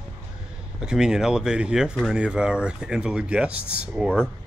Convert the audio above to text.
A convenient elevator here for any of our invalid guests or